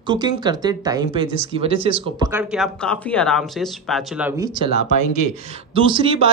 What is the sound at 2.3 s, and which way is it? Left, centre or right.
Speech, centre.